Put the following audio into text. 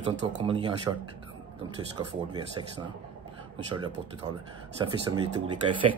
Utan 2,9 har jag kört de tyska Ford V6. De körde jag på 80-talet. Sen finns det med lite olika effekter.